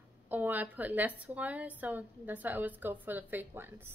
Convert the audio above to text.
Or I put less water, so that's why I always go for the fake ones.